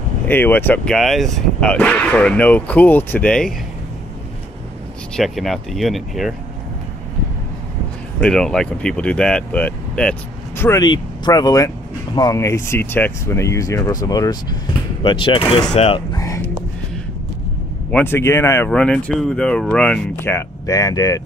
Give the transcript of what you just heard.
Hey, what's up, guys? Out here for a NoCool today. Just checking out the unit here. Really don't like when people do that, but that's pretty prevalent among AC techs when they use universal motors. But check this out. Once again, I have run into the run cap bandit.